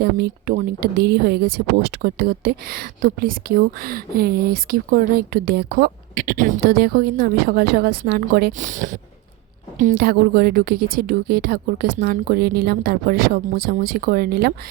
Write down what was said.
আমি একটু অনেকটা দেরি হয়ে গেছে পোস্ট করতে করতে, তো প্লিজ কেউ স্কিপ করো না, একটু দেখো। তো দেখো কিন্তু আমি সকাল সকাল স্নান করে ঠাকুর ঘরে ঢুকে গেছি, ঢুকে ঠাকুরকে স্নান করিয়ে নিলাম, তারপরে সব মোছামুছি করে নিলাম।